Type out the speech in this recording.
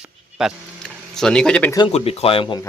8ส่วนนี้ก็จะเป็นเครื่องขุดบิตคอยน์ของผมครับ